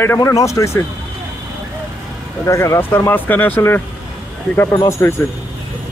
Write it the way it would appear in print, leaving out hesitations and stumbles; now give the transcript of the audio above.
এটা মনে নষ্ট হয়েছে, দেখেন রাস্তার মাঝখানে আসলে পিকআপটা নষ্ট হয়েছে।